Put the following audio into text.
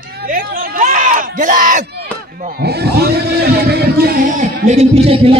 लेकिन पीछे।